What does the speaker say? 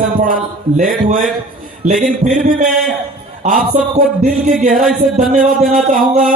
थोड़ा लेट हुए, लेकिन फिर भी मैं आप सबको दिल की गहराई से धन्यवाद देना चाहूंगा।